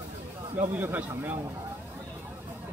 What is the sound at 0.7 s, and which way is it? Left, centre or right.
Speech, right.